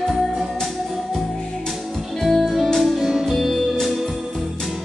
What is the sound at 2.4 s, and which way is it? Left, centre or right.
Music, centre.